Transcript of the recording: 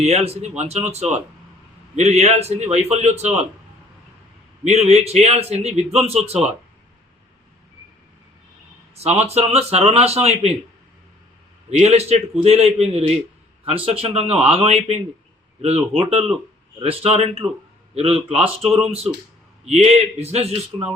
చేయాల్సింది వంచనోత్సవాలు, మీరు చేయాల్సింది వైఫల్యోత్సవాలు, మీరు చేయాల్సింది విధ్వంసోత్సవాలు. సంవత్సరంలో సర్వనాశనం అయిపోయింది. రియల్ ఎస్టేట్ కుదేలైపోయింది, కన్స్ట్రక్షన్ రంగం ఆగమైపోయింది. ఈరోజు హోటళ్ళు, రెస్టారెంట్లు, ఈరోజు class store rooms, ఏ బిజినెస్ చూసుకున్నా.